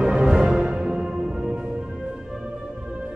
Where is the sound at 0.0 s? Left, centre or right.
Centre.